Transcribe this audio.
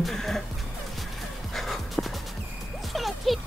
He's trying to take.